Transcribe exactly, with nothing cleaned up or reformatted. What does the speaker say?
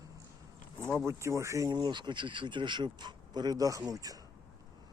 Мабуть, Тимофей немножко чуть-чуть решив передохнуть.